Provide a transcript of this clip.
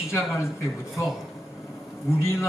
시작할 때부터 우리나라.